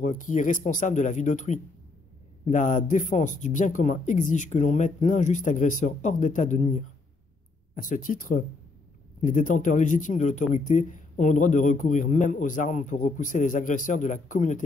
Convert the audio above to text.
Qui est responsable de la vie d'autrui. La défense du bien commun exige que l'on mette l'injuste agresseur hors d'état de nuire. À ce titre, les détenteurs légitimes de l'autorité ont le droit de recourir même aux armes pour repousser les agresseurs de la communauté.